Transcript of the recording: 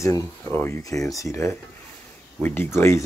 Oh, you can't see that. We deglazing.